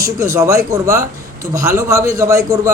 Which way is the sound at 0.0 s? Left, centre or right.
Centre.